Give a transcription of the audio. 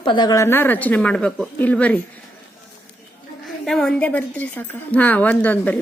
ಪದಗಳನ್ನ ರಚನೆ ಮಾಡಬೇಕು. ಇಲ್ಲಿ ಬರಿ. ಮ್ಯಾಮ್, ಒಂದೇ ಬರೆದ್ರಿ ಸಾಕ? ಹಾ, ಒಂದೊಂದು ಬರಿ.